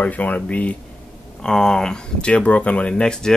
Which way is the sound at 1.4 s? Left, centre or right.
Centre.